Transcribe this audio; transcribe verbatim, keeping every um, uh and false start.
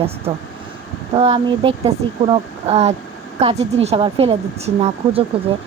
ব্যস্ত। তো আমি দেখতেছি কোনো কাজের জিনিস আবার ফেলে দিচ্ছি না, খুঁজে খুঁজে।